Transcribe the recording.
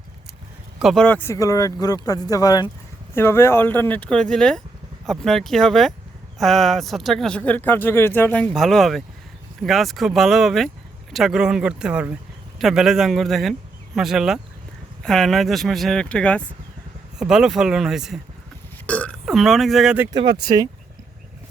Copper oxychloride গ্রুপটা দিতে পারেন। এভাবে অল্টারনেট করে দিলে আপনার কি হবে, ছত্রাকনাশকের কার্যকারিতা অনেক ভালো হবে, গাছ খুব ভালোভাবে এটা গ্রহণ করতে পারবে। এটা বেলেজ আঙ্গুর দেখেন, মাশাআল্লাহ, 9-10 মাসের একটা গাছ, ভালো ফলন হয়েছে। আমরা অনেক জায়গায় দেখতে পাচ্ছি।